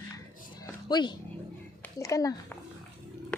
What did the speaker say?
Uy, halika na.